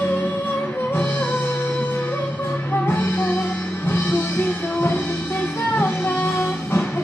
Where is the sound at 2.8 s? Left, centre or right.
Left.